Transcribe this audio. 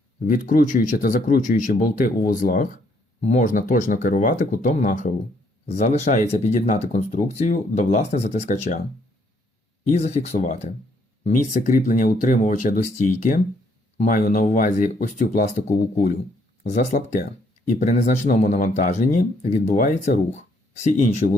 Відкручуючи та закручуючи болти у вузлах, можна точно керувати кутом нахилу. Залишається під'єднати конструкцію до власне затискача і зафіксувати. Місце кріплення утримувача до стійки, маю на увазі ось цю пластикову кулю, заслабке, і при незначному навантаженні відбувається рух. Всі інші